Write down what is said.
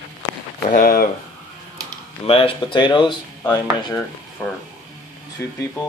We have mashed potatoes. I measured for 2 people.